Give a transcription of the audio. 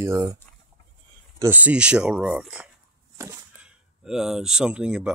The seashell rock. Something about.